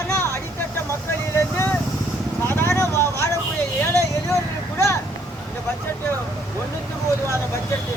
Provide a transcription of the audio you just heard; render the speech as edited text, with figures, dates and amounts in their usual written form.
அடித்தட்ட மக்களிலிருந்து சாதாரண வாழக்கூடிய ஏழை எளியோர்களுக்கு கூட இந்த பட்ஜெட்டு ஒன்றுத்துக்கு உதவாத பட்ஜெட்டு.